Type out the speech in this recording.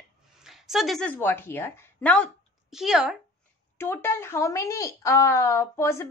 So this is what here. Now here total how many possible